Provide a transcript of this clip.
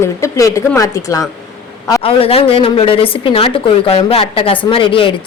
விட்டு பிளேட்டுக்கு மாற்றிக்கலாம். அவ்வளோதாங்க, நம்மளோட ரெசிபி நாட்டுக்கோழி குழம்பு அட்டகாசமாக ரெடி ஆயிடுச்சு.